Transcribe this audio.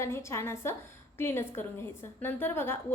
आणि हे छान असं क्लीनच करून घ्यायचं. नंतर बघा.